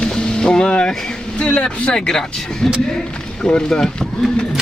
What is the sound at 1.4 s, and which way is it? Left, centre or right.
Vehicle, centre.